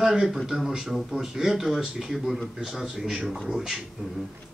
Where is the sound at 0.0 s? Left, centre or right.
Centre.